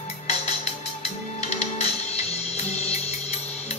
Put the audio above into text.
(no speech)